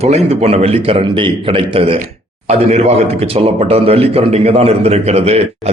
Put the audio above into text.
தொலைந்து போன வெள்ளிக்கரண்டி கிடைத்தது. அது நிர்வாகத்துக்கு சொல்லப்பட்டது. அந்த வெள்ளிக்கரண்டி இங்கதான் இருந்திருக்கிறது.